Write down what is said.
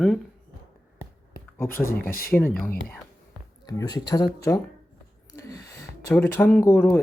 없어지니까 C는 0이네요. 그럼 요식 찾았죠? 자, 그리고 참고로.